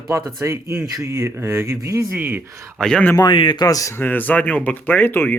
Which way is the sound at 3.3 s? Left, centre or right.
Left.